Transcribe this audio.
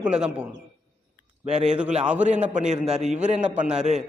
தான் போகணும், வேற எதுக்குள்ள. அவர் என்ன பண்ணியிருந்தார், இவர் என்ன பண்ணாரு.